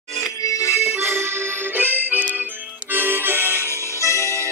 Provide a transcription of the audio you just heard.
(no speech)